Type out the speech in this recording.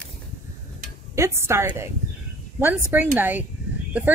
It's starting. One spring night, the